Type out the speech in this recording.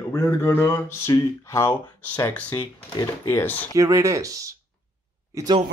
We're gonna see how sexy it is. Here it is. It's over.